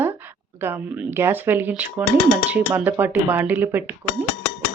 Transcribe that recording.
Gas వెలిగించుకొని మంచి మందపాటి బాండీలు పెట్టుకొని.